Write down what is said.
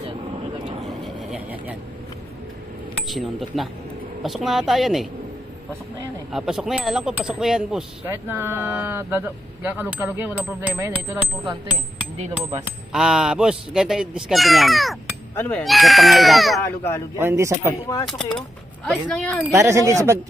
Yan, okay lang yan. Yan, yan, yan, yan. Sinundot na. Pasok na ata yan eh. Pasok na yan eh. Ah, pasok na yan. Alam ko, pasok na yan, boss. Kahit na kakalog-kalog yan, walang problema yan eh. Ito lang importante eh. Hindi lumabas. Ah, boss, ganito yung diskarte niyan. Ano ba yan? Sa pangaiba. Alog-alog yan. O hindi sa pag... Pumasok eh, oh. Ayos lang yan. Para sa hindi sa pag...